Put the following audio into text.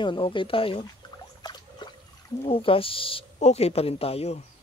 Okay tayo. Bukas, okay pa rin tayo.